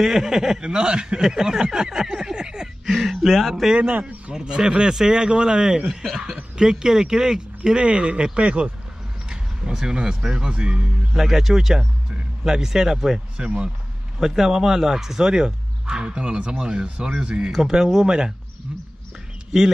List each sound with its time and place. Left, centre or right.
0.0 s speech: centre
0.6 s speech: right
1.2 s a sound: centre
3.3 s speech: centre
4.3 s speech: right
5.9 s speech: centre
6.6 s speech: centre
9.3 s speech: centre
11.1 s speech: centre
13.4 s speech: right
14.2 s speech: centre